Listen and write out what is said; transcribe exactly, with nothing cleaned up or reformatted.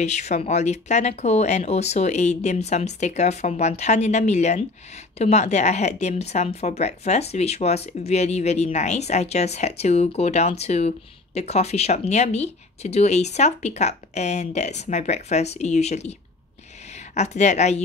From Olive Planner Co and also a dim sum sticker from Wonton in a Million to mark that I had dim sum for breakfast, which was really really nice. I just had to go down to the coffee shop near me to do a self pickup, and that's my breakfast usually. After that, I